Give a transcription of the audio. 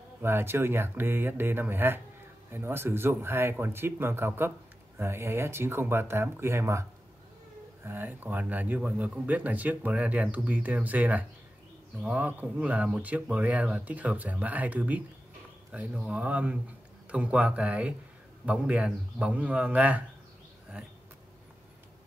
Và chơi nhạc DSD 512. Đấy, nó sử dụng hai con chip cao cấp là ES9038 Q2M. Đấy, còn như mọi người cũng biết là chiếc pre đèn Tubi TMC này nó cũng là một chiếc pre và tích hợp giải mã 24 bit. Đấy, nó thông qua cái bóng đèn bóng Nga. Đấy.